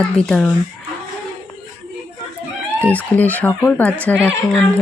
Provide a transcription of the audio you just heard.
বিতরণ। তো স্কুলের সকল বাচ্চা দেখো বন্ধুরা।